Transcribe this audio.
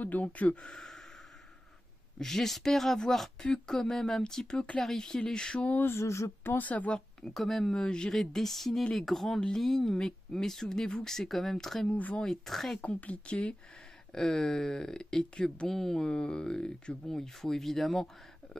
Donc j'espère avoir pu quand même un petit peu clarifier les choses. Je pense avoir quand même, j'irai dessiner les grandes lignes, mais souvenez-vous que c'est quand même très mouvant et très compliqué, et que bon, il faut évidemment